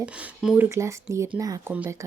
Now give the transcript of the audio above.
3 glass ನೀರನ್ನ ಹಾಕ್ಕೊಬೇಕಾಗುತ್ತೆ.